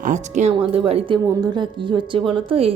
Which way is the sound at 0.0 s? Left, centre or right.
Right.